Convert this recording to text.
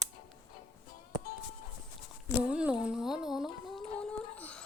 No, no, no, no, no, no, no, no.